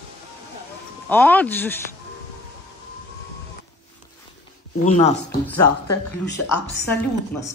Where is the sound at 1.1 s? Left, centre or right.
Centre.